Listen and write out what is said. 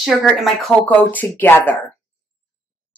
Sugar and my cocoa together.